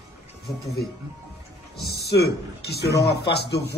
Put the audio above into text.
Vous pouvez. Ceux qui seront en face de vous.